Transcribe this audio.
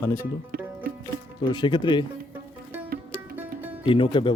পানি ছিল। তো সেক্ষেত্রে এই নৌকা।